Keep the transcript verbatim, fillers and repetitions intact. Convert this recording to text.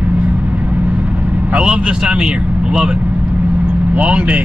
I love this time of year. I love it. Long day.